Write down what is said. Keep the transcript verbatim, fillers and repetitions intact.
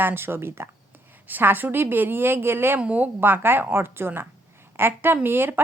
সবিতা। শাশুড়ি বেরিয়ে গেলে মুখ বাঁকায় অর্চনা। একটা মেয়ের।